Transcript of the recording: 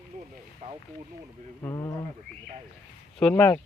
นู่นน่ะเสาปูนนู่นไปถึงนู่นน่าจะถึงได้เหรอ ส่วนมาก